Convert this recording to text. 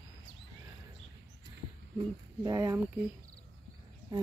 व्यायाम की।